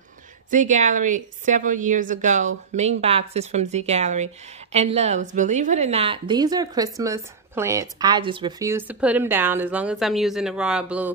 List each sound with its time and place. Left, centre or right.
0.5 s a woman's voice: right; by 11.1 s centre